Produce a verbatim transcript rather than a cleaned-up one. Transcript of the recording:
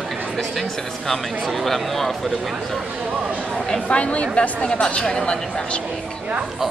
Working on these things and it's coming, so we will have more for the winter. And finally, best thing about showing in London Fashion Week? Oh,